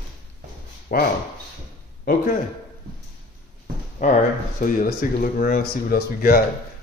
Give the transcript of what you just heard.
Wow. Okay. All right. So yeah, let's take a look around, see what else we got.